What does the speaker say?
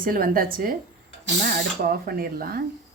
Whistle வந்தாச்சு. நம்ம அடுப்பை ஆஃப் பண்ணிடலாம்.